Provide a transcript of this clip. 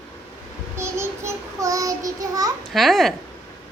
এদিকে খোয়া দিতে হয়। হ্যাঁ।